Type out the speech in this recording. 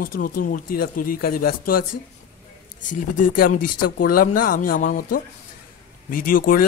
সমস্ত নতুন মূর্তিরা তৈরির কাজে ব্যস্ত আছে। শিল্পীদেরকে আমি ডিস্টার্ব করলাম না, আমি আমার মতো ভিডিও করলাম।